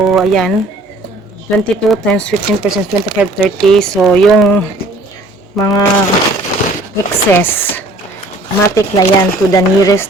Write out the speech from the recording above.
Ayan. 22 times 15%, 25, 30. So, yung mga excess, matic na yan to the nearest.